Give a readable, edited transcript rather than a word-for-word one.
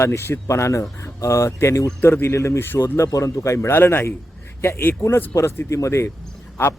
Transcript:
निश्चितपणानं त्यांनी उत्तर दिलेलं मी शोधलं, परंतु काही मिळालं नाही. ह्या एकूणच परिस्थितीमध्ये.